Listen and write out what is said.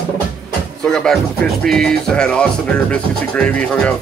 So I got back from the fish bees. I had Austin there, biscuits and gravy, hung out with